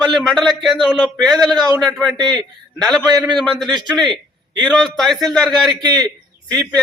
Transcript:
మండల కేంద్రంలో పేదలుగా ఉన్నటువంటి 48 మంది లిస్టుని ఈరోజు తహసీల్దార్ గారికి సిపిఐ.